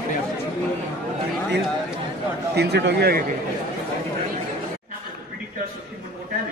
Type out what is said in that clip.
तीन सीट हो गई आगे की। Predictors of human mortality.